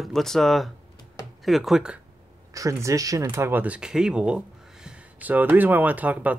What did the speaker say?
Let's take a quick transition and talk about this cable. So the reason why I want to talk about